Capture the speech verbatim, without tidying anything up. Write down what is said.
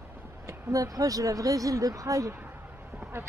On approche de la vraie ville de Prague.